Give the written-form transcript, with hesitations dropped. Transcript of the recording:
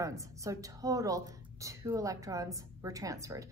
So total 2 electrons were transferred.